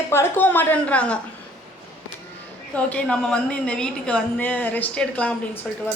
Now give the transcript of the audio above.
படுக்கவும் மாட்டேன்றாங்க. ஓகே, நம்ம வந்து இந்த வீட்டுக்கு வந்து ரெஸ்ட் எடுக்கலாம் அப்படின்னு சொல்லிட்டு.